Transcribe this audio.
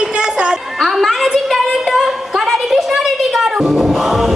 Our Managing Director, Kadari Krishna Reddy Garu.